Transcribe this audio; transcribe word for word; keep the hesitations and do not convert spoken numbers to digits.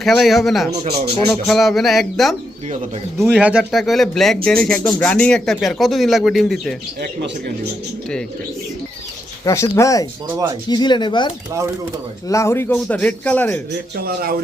খেলাই হবে না, কোনো খেলা হবে না, একদম। কোনো খেলা হবে না, একদম দুই হাজার টাকা। দুই হাজার টাকা হলে ব্ল্যাক ডেনিশ একদম রানিং একটা পেয়ার। কতদিন লাগবে ডিম দিতে? এক মাসের গ্যারান্টি ভাই। ঠিক আছে। রাশেদ ভাই, বড় ভাই, কি দিলেন এবার? লাহোরি কবুতর ভাই। লাহোরি কবুতর, রেড কালারের। Red colour.